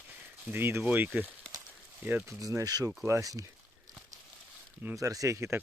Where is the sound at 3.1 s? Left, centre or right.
Right.